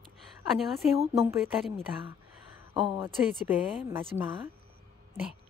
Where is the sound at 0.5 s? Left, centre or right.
Centre.